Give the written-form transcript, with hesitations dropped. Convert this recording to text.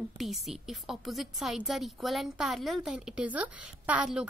DC. If opposite sides are equal and parallel, then it is a parallelogram.